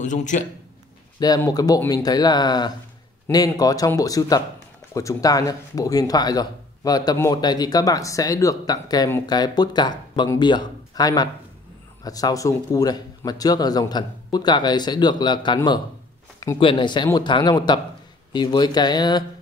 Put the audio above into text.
Nội dung chuyện. Đây là một cái bộ mình thấy là nên có trong bộ sưu tập của chúng ta nhé, bộ huyền thoại rồi. Và tập 1 này thì các bạn sẽ được tặng kèm một cái postcard bằng bìa hai mặt, mặt sau Son Goku đây, mặt trước là rồng thần. Postcard này sẽ được là cán mở. Quyển này sẽ một tháng ra một tập. Thì với cái